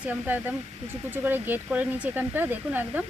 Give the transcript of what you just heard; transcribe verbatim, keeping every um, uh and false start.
আমরা একদম কুচি কুচি করে গেট করে নিয়েছি এখানটা, দেখুন একদম।